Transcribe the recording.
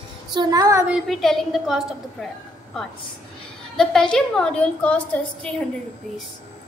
So now I will be telling the cost of the parts. The Peltier module cost us 300 rupees.